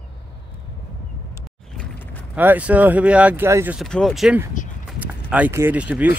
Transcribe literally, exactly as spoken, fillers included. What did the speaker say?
Alright, so here we are guys, just approaching I K Distribution.